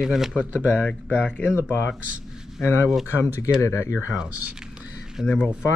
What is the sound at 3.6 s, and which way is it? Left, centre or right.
Speech, left.